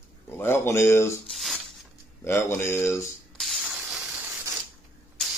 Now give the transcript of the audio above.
Well, that one is. That one is.